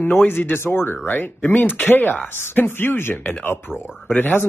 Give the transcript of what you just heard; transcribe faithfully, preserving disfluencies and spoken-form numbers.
Noisy disorder, right? It means chaos, confusion, and uproar. But it hasn't